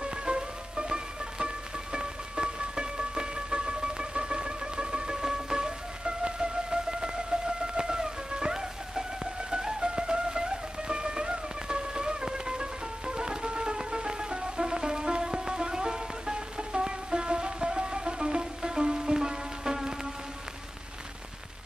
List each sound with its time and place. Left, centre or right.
0.0 s music: right
6.0 s music: right